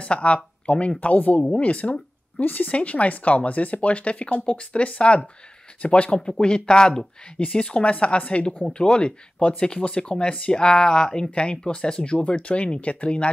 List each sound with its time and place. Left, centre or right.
0.0 s speech: left
2.4 s speech: left; by 7.1 s centre
7.3 s speech: left
8.6 s speech: left
11.2 s speech: left